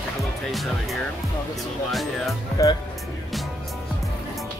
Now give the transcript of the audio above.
Take a little taste of it here. Get a little bite, yeah. Okay.